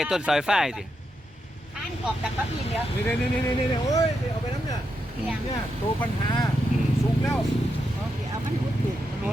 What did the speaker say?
ต้นสอยฝ้ายดิ คานออกจากเก้าอี้เดียว นี่นี่นี่นี่นี่โอ้ยเอาไปน้ำเนี่ย เนี่ย เนี่ยตัวปัญหา อืม สุกแล้ว เดี๋ยวมันอุดติด มัน